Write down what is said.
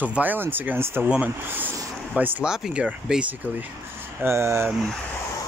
Of violence against a woman by slapping her, basically.